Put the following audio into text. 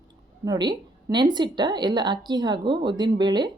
ನೋಡಿ, ನೆನೆಸಿಟ್ಟ ಎಲ್ಲ ಅಕ್ಕಿ ಹಾಗೂ ಉದ್ದಿನಬೇಳೆ.